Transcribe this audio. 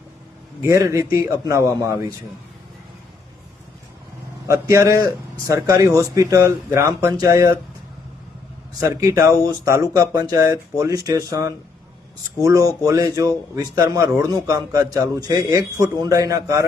ગેરરીતિ અપનાવવામાં આવી છે. અત્યારે સરકારી હોસ્પિટલ, ગ્રામ પંચાયત, સર્કિટ હાઉસ, તાલુકા પંચાયત, પોલીસ સ્ટેશન, સ્કૂલો, કોલેજો વિસ્તારમાં રોડનું કામકાજ ચાલુ છે. 1 ફૂટ ઊંડાઈના કારણે.